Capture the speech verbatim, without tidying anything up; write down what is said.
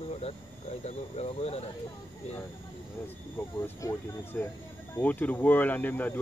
Bring up that, because we are going to that too. Yeah. Right. Let's go verse fourteen. It says, woe to the world and them that dwell.